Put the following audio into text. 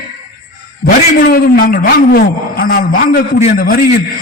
வரி முழுவதும் நாங்கள் வாங்குவோம். ஆனால் வாங்கக்கூடிய அந்த வரியில்